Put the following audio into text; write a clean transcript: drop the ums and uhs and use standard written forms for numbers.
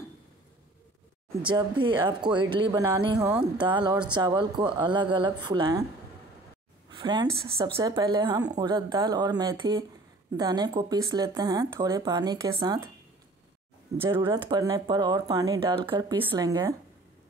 जब भी आपको इडली बनानी हो, दाल और चावल को अलग अलग फुलाएं। फ्रेंड्स, सबसे पहले हम उड़द दाल और मेथी दाने को पीस लेते हैं थोड़े पानी के साथ। ज़रूरत पड़ने पर और पानी डालकर पीस लेंगे।